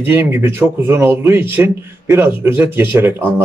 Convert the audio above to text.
Dediğim gibi çok uzun olduğu için biraz özet geçerek anlatacağım.